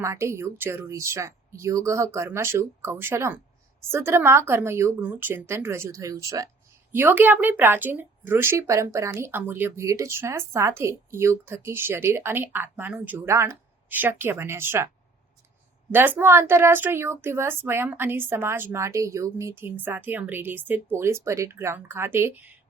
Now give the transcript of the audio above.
માટે યોગ જરૂરી છે. યોગ કર્મસુ કૌશલમ સૂત્રમાં કર્મયોગનું ચિંતન રજૂ થયું છે. યોગ એ આપણી પ્રાચીન ઋષિ પરંપરાની અમૂલ્ય ભેટ છે. સાથે યોગ થકી શરીર અને આત્માનું જોડાણ શક્ય બને છે. 10મો આંતરરાષ્ટ્રીય યોગ દિવસ સ્વયં અને સમાજ માટે યોગની થીમ સાથે અમરેલી સ્થિત police parade ground ખાતે.